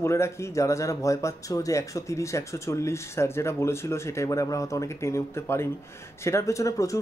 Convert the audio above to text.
বলে রাখি, যারা যারা ভয় পাচ্ছ যে 130 140 স্যার যেটা বলেছিল সেটা এবারে আমরা হয়তো অনেকে টেনে উঠতে পারিনি, সেটার পেছনে প্রচুর।